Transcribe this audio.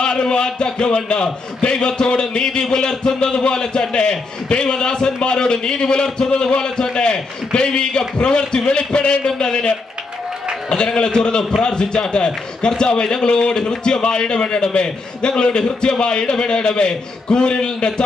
മാറുവാൻ തക്കവണ്ണം ദൈവത്തോട് നീതി പുലർത്തുന്നത് പോലെ തന്നെ, ദൈവദാസന്മാരോട് നീതി പുലർത്തുന്നത് പോലെ തന്നെ ദൈവിക പ്രവൃത്തി വെളിപ്പെടേണ്ടുന്നതിന് അതിനങ്ങളെ തുറന്ന് പ്രാർത്ഥിച്ചാട്ട്, കർത്താവെ, ഞങ്ങളോട് ഹൃദ്യമായി ഇടപെടണമേ, ഞങ്ങളോട് ഹൃദ്യമായി ഇടപെടണമേ. കൂരിലിന്റെ.